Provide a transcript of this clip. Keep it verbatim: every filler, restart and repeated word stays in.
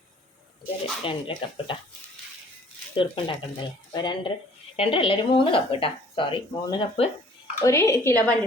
ഇതൊരു രണ്ടര കപ്പ് കേട്ടോ, തീർപ്പുണ്ടാക്കണ്ടല്ലേ. അപ്പോൾ രണ്ടര രണ്ടര അല്ല, ഒരു മൂന്ന് കപ്പ് കേട്ടോ, സോറി, മൂന്ന് കപ്പ്. ഒരു കിലോ പഞ്ചസാര.